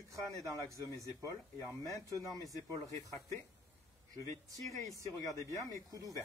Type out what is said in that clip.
Crâne est dans l'axe de mes épaules et en maintenant mes épaules rétractées, je vais tirer ici, regardez bien, mes coudes ouverts.